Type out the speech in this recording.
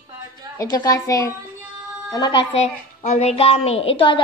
Itu kasih, Mama kasih origami. Itu ada.